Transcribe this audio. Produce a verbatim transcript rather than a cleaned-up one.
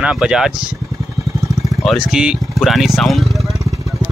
बजाज और इसकी पुरानी साउंड।